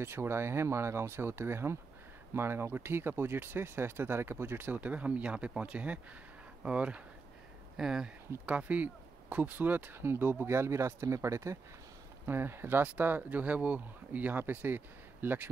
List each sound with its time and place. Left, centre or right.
0.0 s speech: right
12.3 s speech: right